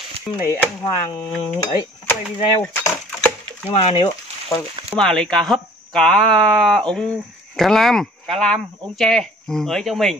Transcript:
Để anh Hoàng ấy quay video. Nhưng mà nếu mà lấy cá hấp, cá ống, cá lam, ống tre ấy cho mình.